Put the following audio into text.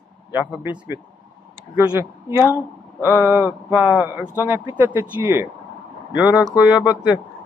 Jaffa biskvit. I kaže, ja, pa što ne pitate čije je? Ja rekao, jebote,